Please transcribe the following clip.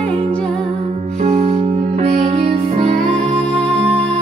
Angel, may you find.